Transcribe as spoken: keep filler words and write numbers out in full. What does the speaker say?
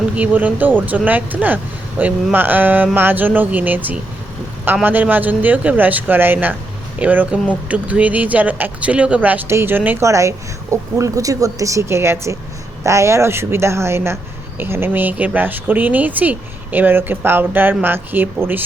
কি বলুন তো, ওর জন্য একটা না ওই মাজনও কিনেছি, আমাদের মাজন দিয়ে ওকে ব্রাশ করায় না। এবার ওকে মুখ টুক ধুয়ে দিয়েছি। আর অ্যাকচুয়ালি ওকে ব্রাশটা এই জন্যই করাই, ও কুলকুচি করতে শিখে গেছে, তাই আর অসুবিধা হয় না। এখানে মেয়েকে ব্রাশ করিয়ে নিয়েছি, এবার ওকে পাউডার মাখিয়ে পরিষ্কার।